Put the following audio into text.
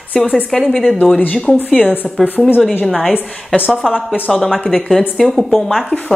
Se vocês querem vendedores de confiança, perfumes originais, é só falar com o pessoal da Mac Decantes, tem o cupom MACFLA.